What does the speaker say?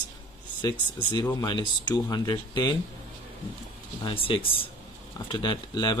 60 minus 210 by 6. After that 11.